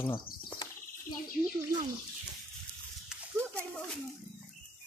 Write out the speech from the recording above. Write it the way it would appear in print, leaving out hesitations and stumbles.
Ja nic nie znam. Tutaj można.